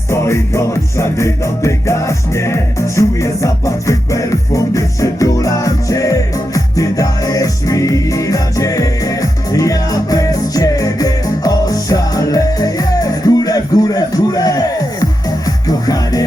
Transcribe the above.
W twoich oczach, gdy dotykasz mnie, czuję zapach twych perfum, gdy przytulam cię. Ty dajesz mi nadzieję, ja bez ciebie oszaleję. W górę, w górę, w górę, kochanie.